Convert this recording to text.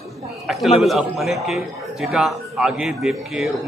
একটা level up মানে কে যেটা আগে দেবকে এরকম।